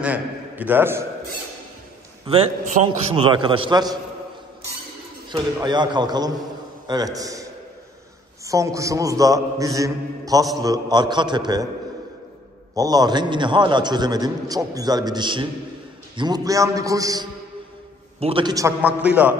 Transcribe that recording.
Gider. Ve son kuşumuz arkadaşlar. Şöyle bir ayağa kalkalım. Evet. Son kuşumuz da bizim paslı arka tepe. Vallahi rengini hala çözemedim. Çok güzel bir dişi. Yumurtlayan bir kuş. Buradaki çakmaklıyla.